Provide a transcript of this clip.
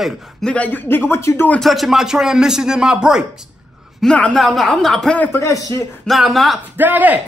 Nigga, what you doing touching my transmission and my brakes? Nah, I'm not paying for that shit. Nah, I'm not. Daddy,